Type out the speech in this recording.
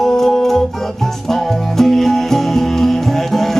Woke up this morning, had